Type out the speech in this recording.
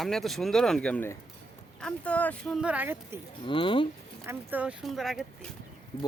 আপনি এত সুন্দর হন কেমনে? আমি তো সুন্দর আগের। হুম। আমি তো সুন্দর আগের।